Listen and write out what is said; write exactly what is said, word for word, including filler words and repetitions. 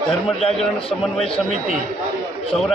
ધર્મ જાગરણ સમન્વય સમિતિ સૌરાષ્ટ્ર.